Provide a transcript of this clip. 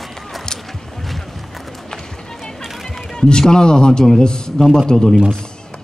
西金沢3丁目です。頑張って踊ります。